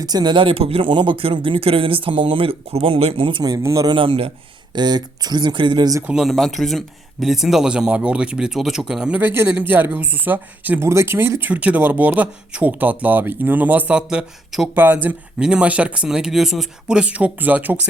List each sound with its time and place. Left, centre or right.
0.0 s speech: right
3.4 s speech: right
3.8 s speech: right
4.7 s speech: right
6.2 s speech: centre
9.2 s speech: right
10.8 s speech: right; by 14.7 s centre
14.8 s speech: right